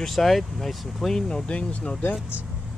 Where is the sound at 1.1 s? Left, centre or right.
Centre.